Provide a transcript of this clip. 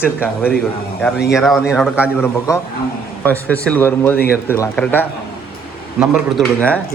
இருக்காங்க. Very good. யார் நீங்கள் யாராவது வந்து என்னோட காஞ்சிபுரம் பக்கம் ஃபஸ்ட் ஃபெஸ்டிவல் வரும்போது நீங்கள் எடுத்துக்கலாம். கரெக்டாக நம்பர் கொடுத்து விடுங்க.